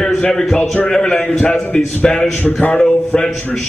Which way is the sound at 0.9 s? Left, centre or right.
Centre.